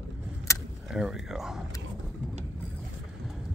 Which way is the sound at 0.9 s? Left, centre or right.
Centre.